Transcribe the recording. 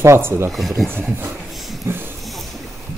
Față, dacă vreți.